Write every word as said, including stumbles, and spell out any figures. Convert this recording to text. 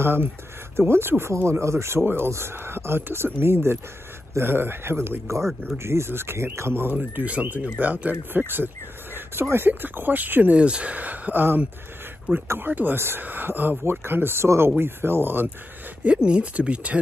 Um, the ones who fall on other soils uh, doesn't mean that the heavenly gardener, Jesus, can't come on and do something about that and fix it. So I think the question is, um, regardless of what kind of soil we fell on, it needs to be tended.